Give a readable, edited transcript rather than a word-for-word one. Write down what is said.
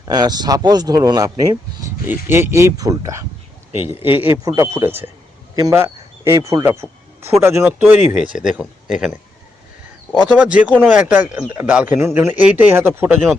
Suppose ধরুন আপনি এই ফুলটা, এই যে এই ফুলটা ফুটেছে, কিংবা এই ফুলটা ফোটার জন্য তৈরি হয়েছে, দেখুন এখানে, অথবা যে কোনো একটা ডাল কিনুন, যেমন এইটাই হয়তো ফোটার জন্য।